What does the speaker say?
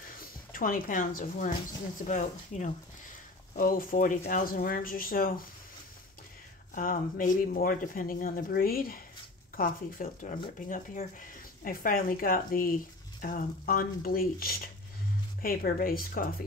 20 pounds of worms. That's about, you know, 40,000 worms or so. Maybe more depending on the breed. Coffee filter I'm ripping up here. I finally got the unbleached paper-based coffee.